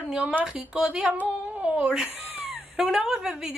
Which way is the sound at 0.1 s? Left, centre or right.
Right.